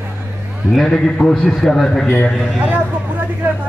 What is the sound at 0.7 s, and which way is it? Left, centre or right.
A man's voice, centre.